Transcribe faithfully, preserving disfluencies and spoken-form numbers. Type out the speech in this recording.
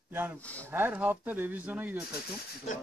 Yani her hafta revizyona gidiyor takım.